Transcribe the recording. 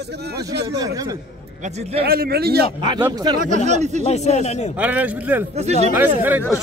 غتزيد عالم عليا. لا بكثر. الله يسهل عليهم. أنا جبد لك.